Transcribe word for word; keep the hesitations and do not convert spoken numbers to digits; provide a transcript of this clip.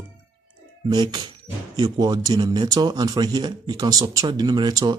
Make equal denominator, and from here we can subtract the numerator.